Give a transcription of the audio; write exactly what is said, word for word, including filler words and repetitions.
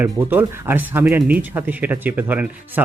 বোতল, আর সামিরা নিজ হাতে সেটা চেপে ধরেন।